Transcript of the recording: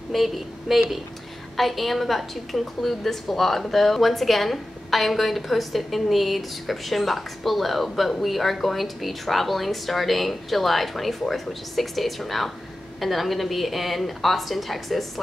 Maybe, maybe. I am about to conclude this vlog though. Once again, I am going to post it in the description box below, but we are going to be traveling starting July 24th, which is 6 days from now. And then I'm gonna be in Austin, Texas.